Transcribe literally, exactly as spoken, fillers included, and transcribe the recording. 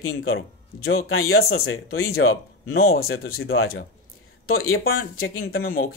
Checking કરો. જો કાંઈ યસ હશે તો એ જવાબ, નો હશે તો સીધો આ જવાબ. તો એ પણ ચેકિંગ તમે મૌખિક.